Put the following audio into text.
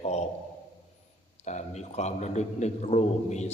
ออก มีความระลึกนึกรู้ มี